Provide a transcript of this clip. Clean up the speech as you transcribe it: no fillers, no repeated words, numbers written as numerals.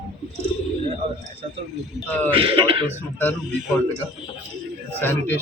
Doctors ఉంటారు డిఫాల్ట్గా. Sanitation.